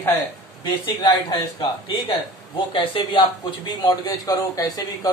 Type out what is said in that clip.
है, basic right है इसका, ठीक है। वो कैसे भी आप कुछ भी मॉर्गेज करो, कैसे भी करो।